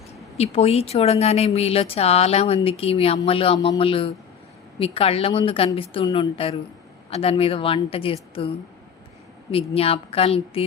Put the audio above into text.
ఈ పొయ్యి చూడంగానే మీలో చాలామందికి మీ అమ్మలు అమ్మమ్మలు మీ కళ్ళ ముందు కనిపిస్తూ ఉంటారు. దాని మీద వంట చేస్తూ మీ జ్ఞాపకాలను.